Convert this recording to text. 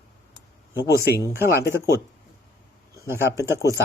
หลวงปู่สิงห์ข้างหลังเป็นตะกรุด นะครับ เป็นตะกรุด